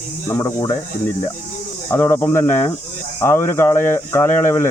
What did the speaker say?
നമ്മുടെ കൂടെ ഇന്നില്ല. അതോടൊപ്പം തന്നെ ആ ഒരു കാലയളവിൽ.